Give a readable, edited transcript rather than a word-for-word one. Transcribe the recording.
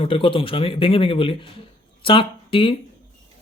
নোটের কত অংশ? আমি ভেঙে ভেঙে বলি। চারটি।